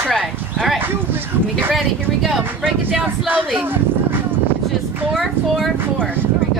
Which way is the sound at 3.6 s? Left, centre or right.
Right.